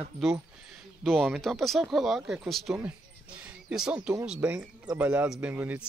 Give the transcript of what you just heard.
Do homem. Então o pessoal coloca, é costume. E são túmulos bem trabalhados, bem bonitos.